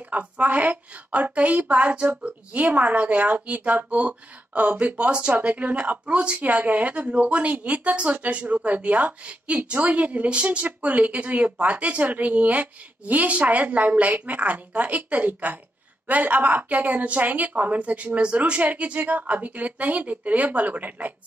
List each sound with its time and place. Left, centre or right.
0.0 s a woman's voice: right